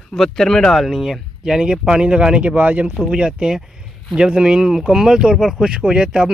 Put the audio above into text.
वत्तर में डालनी है, यानी कि पानी लगाने के बाद जब सूख जाते हैं, जब ज़मीन मुकम्मल तौर पर खुश्क हो जाए तब।